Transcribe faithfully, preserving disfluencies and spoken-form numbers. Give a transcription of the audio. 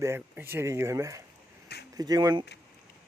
แบกไม่ใช่กันอยู่เห็นไหม ที่จริงมัน